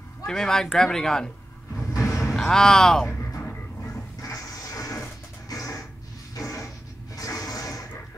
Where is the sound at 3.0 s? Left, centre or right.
Left.